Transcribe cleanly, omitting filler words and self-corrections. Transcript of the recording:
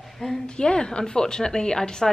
And yeah, unfortunately I decided